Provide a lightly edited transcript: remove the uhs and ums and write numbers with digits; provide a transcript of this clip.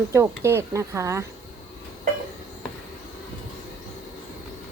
โจกเจกนะคะ